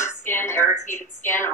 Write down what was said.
Skin, irritated skin.